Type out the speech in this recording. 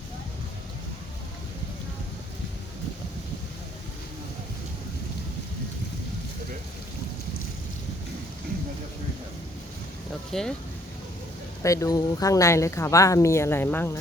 โอเค ไปดูข้างในเลยค่ะว่ามีอะไรมั่งนะ